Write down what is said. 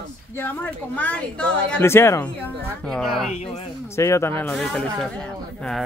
Llevamos el comal y todo. Ya ¿Lo hicieron? Ah, sí, yo también lo vi que lo hicieron. Ah.